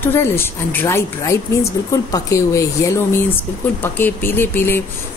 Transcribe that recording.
To relish. And ripe, ripe means बिल्कुल पके हुए, येलो मीन्स बिल्कुल पके पीले पीले।